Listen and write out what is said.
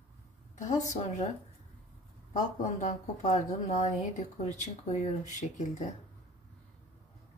Daha sonra balkondan kopardığım naneyi dekor için koyuyorum şu şekilde.